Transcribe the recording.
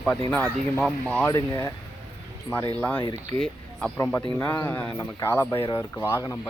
பார்த்திங்கன்னா அதிகமாக மாடுங்க மாதிரிலாம் இருக்குது. அப்புறம் பார்த்திங்கன்னா நம்ம காலபைரவருக்கு வாகனம்.